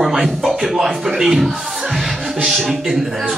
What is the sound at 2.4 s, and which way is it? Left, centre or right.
Speech, centre.